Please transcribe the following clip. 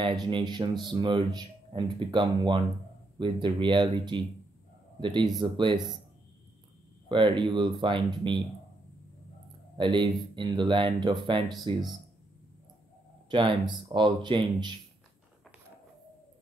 Imaginations merge and become one with the reality. That is the place where you will find me. I live in the land of fantasies. Times all change.